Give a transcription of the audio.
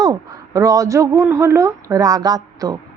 রজগুণ হলো রাগাত্মক।